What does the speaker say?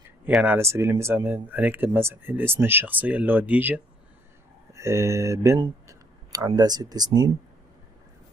يعني على سبيل المثال هنكتب مثلا الاسم الشخصية اللي هو ديجا، بنت عندها 6 سنين.